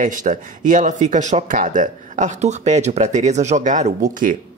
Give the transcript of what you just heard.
E ela fica chocada. Arthur pede para Teresa jogar o buquê.